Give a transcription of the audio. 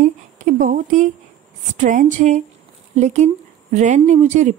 कि बहुत ही स्ट्रेंज है, लेकिन रेन ने मुझे।